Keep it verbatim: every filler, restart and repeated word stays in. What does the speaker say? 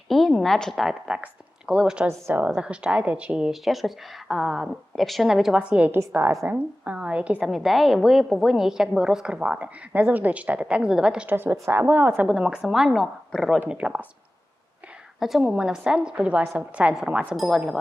І не читайте текст. Коли ви щось е, захищаєте чи ще щось, а, якщо навіть у вас є якісь тези, а, якісь там ідеї, ви повинні їх якби розкривати. Не завжди читайте текст, додавайте щось від себе, це буде максимально природньо для вас. На цьому в мене все. Сподіваюся, ця інформація була для вас.